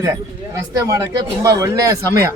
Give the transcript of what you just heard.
ರಸ್ತೆ ಮಾಡೋಕ್ಕೆ ತುಂಬ ಒಳ್ಳೆಯ ಸಮಯ.